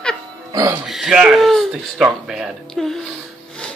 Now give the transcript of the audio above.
Oh my god, they stunk bad.